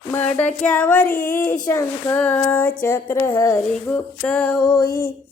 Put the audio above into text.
मडक्यावरी शंख चक्र हरिगुप्त होई.